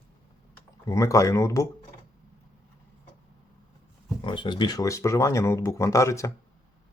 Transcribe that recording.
Вмикаю ноутбук. Ось збільшилось споживання, ноутбук вантажиться.